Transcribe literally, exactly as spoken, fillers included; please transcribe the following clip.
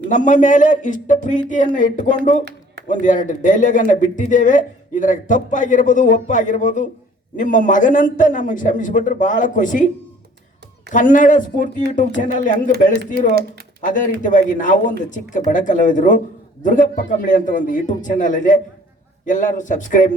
ನಮ್ಮ ಮೇಲೆ ಇಷ್ಟ ಪ್ರೀತಿಯನ್ನು ಇಟ್ಟುಕೊಂಡು ಒಂದೆರಡು ಡೈಲಾಗನ್ನು ಬಿಟ್ಟಿದ್ದೇವೆ. ಇದ್ರಾಗ ತಪ್ಪಾಗಿರ್ಬೋದು, ಒಪ್ಪಾಗಿರ್ಬೋದು, ನಿಮ್ಮ ಮಗನಂತ ನಮಗೆ ಕ್ಷಮಿಸಿಬಿಟ್ರೆ ಭಾಳ ಖುಷಿ. ಕನ್ನಡ ಸ್ಫೂರ್ತಿ ಯೂಟ್ಯೂಬ್ ಚಾನಲ್ ಹೆಂಗೆ ಬೆಳೆಸ್ತೀರೋ ಅದೇ ರೀತಿಯಾಗಿ ನಾವು ಒಂದು ಚಿಕ್ಕ ಬಡ ಕಲಾವಿದರು, ದುರ್ಗಪ್ಪ ಕಂಬಳಿ ಅಂತ ಒಂದು ಯೂಟ್ಯೂಬ್ ಚಾನಲ್ ಇದೆ, ಎಲ್ಲರೂ ಸಬ್ಸ್ಕ್ರೈಬ್.